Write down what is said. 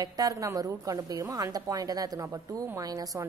வெக்டாருக்கு நம்ம ரூட் கண்டுபிடிக்கிறோமோ அந்த பாயிண்ட்டை தான் எடுத்துக்கணும். அப்போ 2 -1.